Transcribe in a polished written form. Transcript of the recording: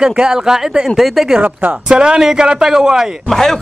Alqaacida intay degi rabtaa? Salaanii kala taga waaye. Maxay?